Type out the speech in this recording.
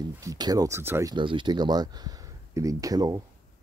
Die Keller zu zeichnen. Also ich denke mal, in den Keller.